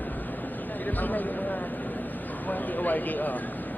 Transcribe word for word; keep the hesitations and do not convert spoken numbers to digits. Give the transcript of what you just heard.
Sila yung mga mga D O R D, oh.